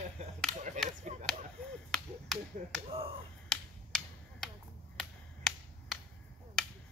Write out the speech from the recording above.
Sorry, I screwed that up.